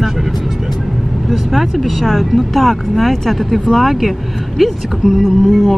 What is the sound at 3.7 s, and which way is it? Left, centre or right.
Speech, centre.